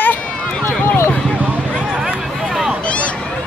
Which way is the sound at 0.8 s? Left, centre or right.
Left.